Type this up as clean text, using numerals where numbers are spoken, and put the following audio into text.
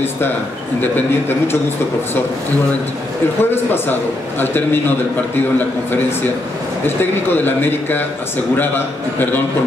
Independiente. Mucho gusto, profesor. Igualmente. El jueves pasado, al término del partido en la conferencia, el técnico de la América aseguraba, y perdón por